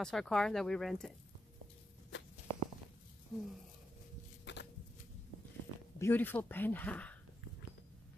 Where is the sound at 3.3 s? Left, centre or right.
Centre.